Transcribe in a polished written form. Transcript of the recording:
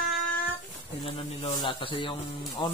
Inano ni Lola kasi yung on.